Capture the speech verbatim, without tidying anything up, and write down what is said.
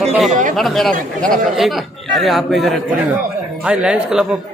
Madam मेरा एक अरे आपका इधर रिकॉर्डिंग है। आज Lions club of.